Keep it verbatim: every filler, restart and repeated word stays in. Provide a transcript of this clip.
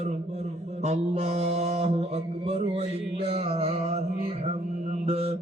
അല്ലാഹു അക്ബർ വലില്ലാഹിൽ ഹംദ്.